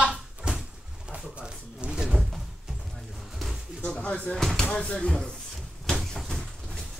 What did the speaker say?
後からその。見てない。返せ、返せ、リアル。